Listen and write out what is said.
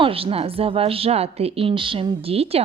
Можна заважати іншим дітям.